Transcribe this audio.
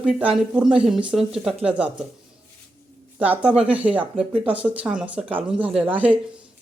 पीठ आणि पूर्ण हे मिश्रण चिटकलं जातं. तर आता बघा, हे आपलं पीठ असं छान असं कालून झालेलं आहे.